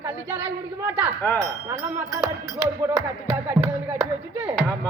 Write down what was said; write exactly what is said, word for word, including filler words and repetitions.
கள்ளிச்சாராயம் குடிக்க மாட்டான். ஆ. நல்லா மசாலா அடிச்சு சோறு போடுவோம். கட்டிக்கா கட்டிக்கான்னு கட்டி வச்சுட்டு. ஆமா.